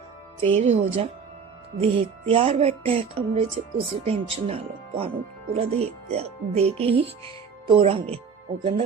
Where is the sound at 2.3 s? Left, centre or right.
Right.